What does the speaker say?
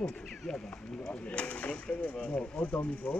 Taki Adam, to nie No, oddał mi go.